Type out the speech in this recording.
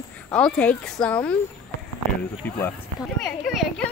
I'll take some. Here, there's a few left. Come here, come here, come.